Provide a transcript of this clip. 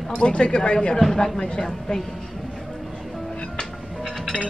We'll take it right here. I'll put it on the back of my chair. Thank you.